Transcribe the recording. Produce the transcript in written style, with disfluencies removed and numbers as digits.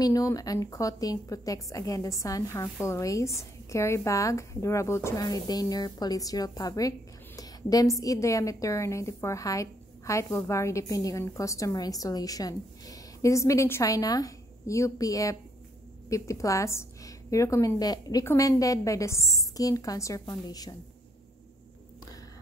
Aluminum and coating protects against the sun harmful rays. Carry bag, durable 200 denier polyester fabric. DEMS 8 diameter, 94 height. Height will vary depending on customer installation. This is made in China, UPF 50 plus, recommended by the Skin Cancer Foundation.